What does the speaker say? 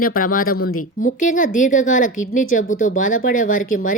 ప్రమాదం ఉంది. ముఖ్యంగా దీర్ఘకాల కిడ్నీ జబ్బుతో బాధపడే వారికి.